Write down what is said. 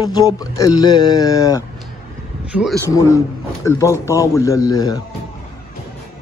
نضرب شو اسمه البلطة ولا.